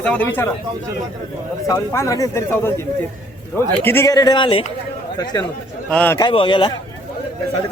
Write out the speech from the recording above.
14 विचारा, 15 गेले तरी 14 गेले. किती कॅरेट माल आहे? 97. हा, काय भाव गेला?